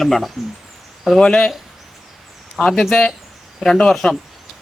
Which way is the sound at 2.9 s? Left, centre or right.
Left.